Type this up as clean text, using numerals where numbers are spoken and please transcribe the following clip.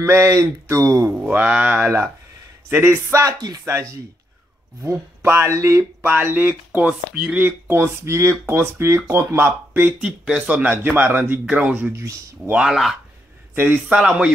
Mento, voilà. C'est de ça qu'il s'agit. Vous parlez, parlez, conspirez, conspirez, conspirez contre ma petite personne là. Dieu m'a rendu grand aujourd'hui. Voilà. C'est de ça là, moi, je